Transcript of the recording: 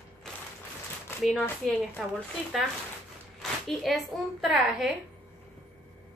Vino así en esta bolsita. Y es un traje.